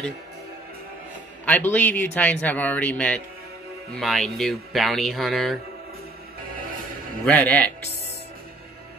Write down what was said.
I believe you Titans have already met my new bounty hunter, Red X.